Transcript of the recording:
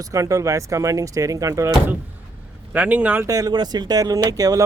Control, voice commanding, steering controllers, running నాలుగు టైర్లు కూడా సీల్ టైర్లు ఉన్నాయి. కేవలం.